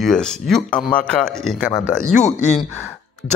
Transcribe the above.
US, you Amaka in Canada, you in